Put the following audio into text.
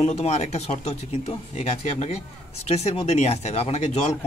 অন্যতম আরেকটা শর্ত হচ্ছে কিন্তু এই গাছকে আপনাকে স্ট্রেসের মধ্যে নিয়ে আসতে হবে। আপনাকে জল